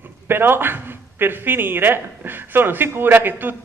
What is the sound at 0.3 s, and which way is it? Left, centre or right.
A man's voice, right.